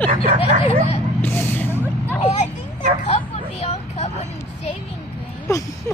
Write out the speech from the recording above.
Well, I think the cup would be all covered in shaving cream.